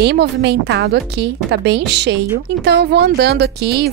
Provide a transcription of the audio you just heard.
Bem movimentado aqui, tá bem cheio. Então eu vou andando aqui.